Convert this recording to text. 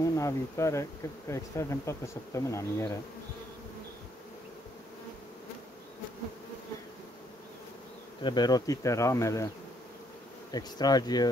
Săptămâna viitoare, cred că extragem toată săptămâna miere. Trebuie rotite ramele, extragi.